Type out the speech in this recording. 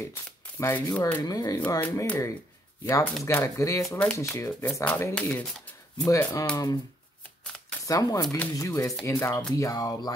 Like, you already married, you already married. Y'all just got a good ass relationship. That's all that is. But someone views you as end all be all.